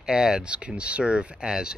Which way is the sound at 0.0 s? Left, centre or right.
Centre.